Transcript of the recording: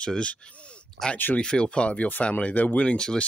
Actually feel part of your family. They're willing to listen.